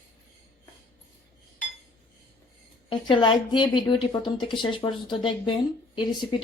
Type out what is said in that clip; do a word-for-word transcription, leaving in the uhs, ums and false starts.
একটা লাইক দিয়ে ভিডিওটি প্রথম থেকে শেষ পর্যন্ত দেখবেন। এই রেসিপিটা।